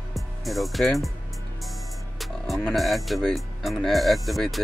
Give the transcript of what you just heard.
Hit OK. I'm gonna activate.